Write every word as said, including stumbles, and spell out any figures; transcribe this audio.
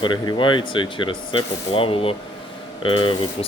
Перегрівається, і через це поплавило е, випускне.